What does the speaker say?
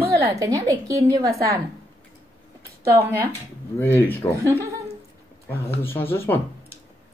มือล่ะก็ยังได้กินอยู่ว่าซั่น Strong เนี่ย Really strong. Wow, look at the size of this one.